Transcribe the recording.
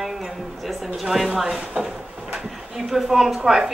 And just enjoying life. You performed quite a few.